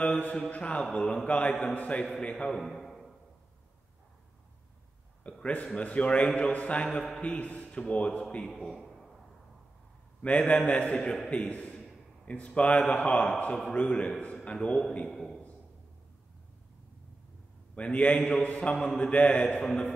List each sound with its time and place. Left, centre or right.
0.0 s mantra: left
0.4 s a man's voice: left
2.5 s a sound: centre
5.4 s a man's voice: left
8.5 s a man's voice: centre
10.2 s a man's voice: left
15.1 s a man's voice: centre
17.7 s a man's voice: left